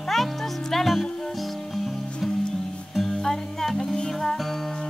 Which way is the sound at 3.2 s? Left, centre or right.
Centre.